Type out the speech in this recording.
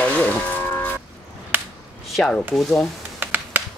肉下入锅中。